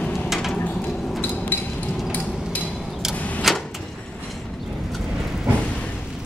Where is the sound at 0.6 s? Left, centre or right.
Left.